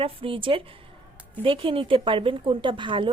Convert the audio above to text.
ফ্রিজের দেখে নিতে পারবেন কোনটা ভালো।